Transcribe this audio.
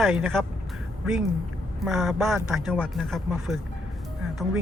นะครับ วิ่งมาบ้านต่างจังหวัดนะครับ มาฝึก ต้องวิ่ง